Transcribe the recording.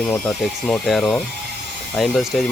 Motor Texmo tarot 50 stage.